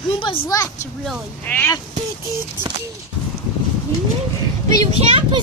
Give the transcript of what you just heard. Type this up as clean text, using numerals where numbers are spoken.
Goombas left, really. But you can't put.